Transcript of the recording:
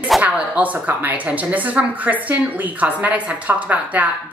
This palette also caught my attention. This is from Kristen Lee Cosmetics. I've talked about that